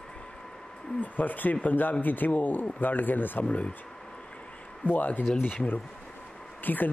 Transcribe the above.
First से पंजाब की थी, वो गार्ड के अंदर शामिल हुई थी। वो आके जल्दी से मेरे को की कर।